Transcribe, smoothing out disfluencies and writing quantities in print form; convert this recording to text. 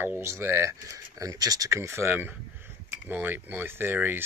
Owls there, and just to confirm my theories.